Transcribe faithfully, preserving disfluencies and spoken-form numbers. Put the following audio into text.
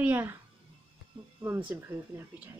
Yeah, Mum's improving every day.